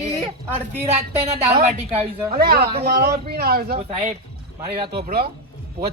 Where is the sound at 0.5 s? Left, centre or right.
Centre.